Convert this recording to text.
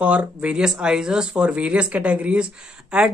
For various IISERs, for various categories. At